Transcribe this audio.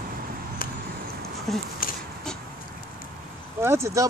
Well, that's a double.